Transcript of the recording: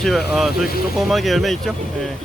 아, 저기 조그맣게 열매 있죠? 예.